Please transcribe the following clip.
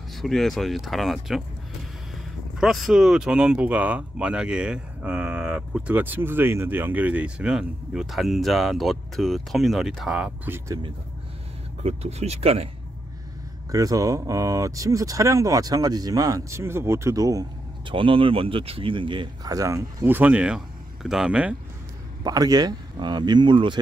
수리해서 이제 달아놨죠. 플러스 전원부가 만약에 보트가 침수되어 있는데 연결이 되어 있으면 이 단자, 너트, 터미널이 다 부식됩니다. 그것도 순식간에. 그래서 침수 차량도 마찬가지지만 침수 보트도 전원을 먼저 죽이는 게 가장 우선이에요. 그 다음에 빠르게 민물로.